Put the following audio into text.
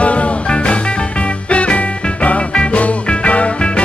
(no speech)